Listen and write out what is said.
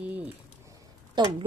ต้ม